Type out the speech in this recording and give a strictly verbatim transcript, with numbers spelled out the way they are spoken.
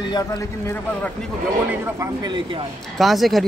लिया था, लेकिन मेरे पास रखने को जगह नहीं थी तो फार्म पे लेके आए। कहाँ से खरीद?